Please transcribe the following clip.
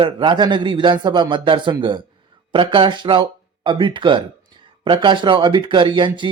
राधानगरी विधानसभा मतदारसंघ प्रकाशराव आबिटकर. प्रकाशराव आबिटकर यांची.